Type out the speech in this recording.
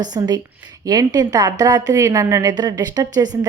వస్తుంది. ఏంటి ఇంత అర్ధరాత్రి నన్ను నిద్ర డిస్టర్బ్ చేసింది?